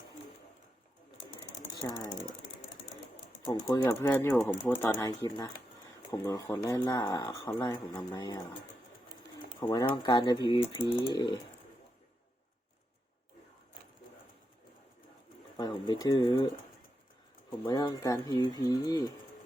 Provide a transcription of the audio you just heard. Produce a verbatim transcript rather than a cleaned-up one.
ใช่ ผมคุยกับเพื่อนอยู่ ผมพูดตอนท้ายคลิปนะ ผมโดนคนไล่ล่า เขาไล่ผมทำไมอ่ะ ผมไม่ต้องการจะ พี วี พี ปล่อยผมไปเถอะผมไม่ต้องการ พี วี พี.